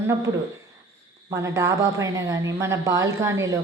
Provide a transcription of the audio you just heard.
ఉన్నప్పుడు మన డాబా పైన కానీ మన బాల్కనీలో.